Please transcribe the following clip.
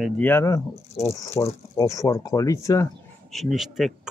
Intermediară, o forcoliță și niște.